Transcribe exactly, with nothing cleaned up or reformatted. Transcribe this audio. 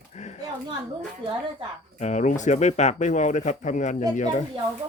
แก้วย้อนลุงเสือเด้อจ้ะ อ่าลุงเสือไม่ปากไม่เว้านะครับทำงานอย่างเดียวนะ เฮ็ดเดียวบ่